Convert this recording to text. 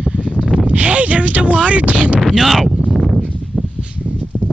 Hey, there's the water temple. No!